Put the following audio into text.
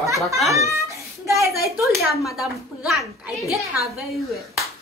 Attractiveness. Guys, I told you I'm Madam Prank. I get her very well.